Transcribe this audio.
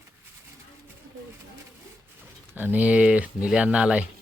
आणि निल्यांना आलाय.